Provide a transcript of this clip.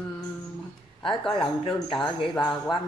Có lòng thương trợ vậy bà quan.